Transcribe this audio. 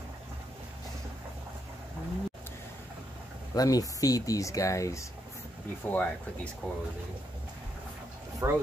Let me feed these guys before I put these corals in. Frozen.